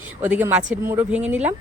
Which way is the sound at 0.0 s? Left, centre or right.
Centre.